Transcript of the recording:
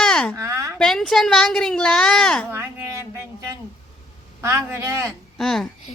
Pension வாங்குறீங்களா? வாங்குறேன், pension வாங்குறேன். ஆ.